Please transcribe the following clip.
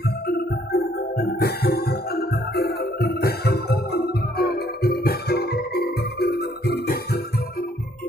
(no speech)